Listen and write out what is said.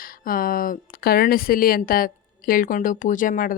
ಕರುಣಿಸಲಿ ಅಂತ ಕೇಳಿಕೊಂಡು ಪೂಜೆ ಮಾಡಿದೆ.